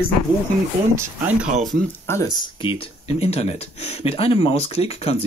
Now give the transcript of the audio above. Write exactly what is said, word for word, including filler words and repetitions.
Buchen und einkaufen, alles geht im Internet. Mit einem Mausklick kann sie